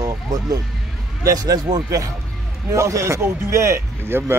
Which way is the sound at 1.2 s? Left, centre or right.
Right.